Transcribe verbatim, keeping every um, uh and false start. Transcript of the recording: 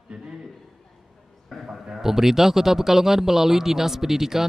Pemerintah Kota Pekalongan melalui Dinas Pendidikan.